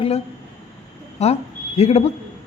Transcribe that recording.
हा, इकडे बघ.